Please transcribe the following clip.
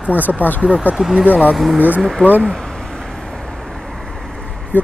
Com essa parte aqui vai ficar tudo nivelado no mesmo plano. E eu